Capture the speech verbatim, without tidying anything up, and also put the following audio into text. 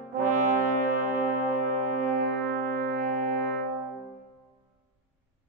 (no speech)